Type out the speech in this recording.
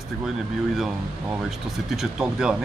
Godine bio idealan, ovaj, što se tiče tog dela.